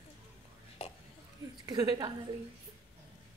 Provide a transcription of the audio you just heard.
It's good, Annalise.